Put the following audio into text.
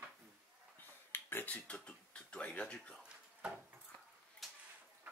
Peci, to aj gadžika.